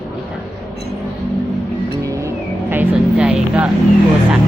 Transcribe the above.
นี่ค่ะ อันนี้ใครสนใจก็โทรสั่ง